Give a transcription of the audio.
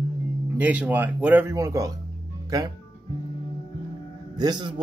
Nationwide, whatever you want to call it. Okay? This is